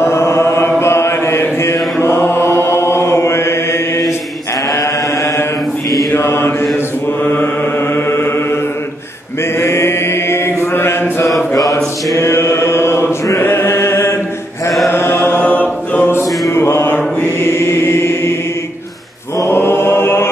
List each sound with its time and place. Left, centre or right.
0.0 s chant: left
6.1 s mantra: left
7.9 s mantra: left
9.6 s chant: left
11.5 s mantra: left
12.2 s chant: left
14.9 s mantra: left
15.4 s chant: left
16.5 s mantra: left
19.4 s mantra: left